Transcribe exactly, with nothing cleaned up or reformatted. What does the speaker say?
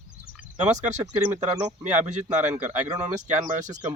नमस्कार शेतकरी मित्रांनो, मी अभिजित नारायणकर, ॲग्रोनॉमिस्ट, can Biosys.